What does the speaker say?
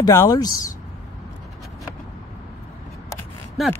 Not